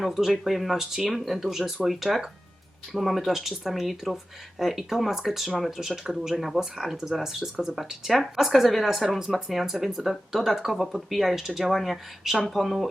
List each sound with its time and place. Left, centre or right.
0.0 s speech: centre
9.0 s speech: centre